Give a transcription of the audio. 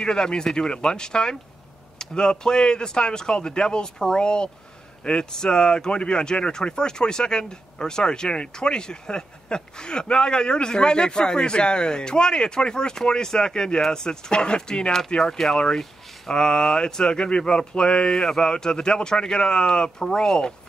That means they do it at lunchtime. The play this time is called The Devil's Parole. It's going to be on January 21st, 22nd, or sorry, January 20. Now I got your disease. My lips are freezing. Saturday. 20th, 21st, 22nd. Yes, it's 12:15 at the Art Gallery. It's going to be about a play about the devil trying to get a parole.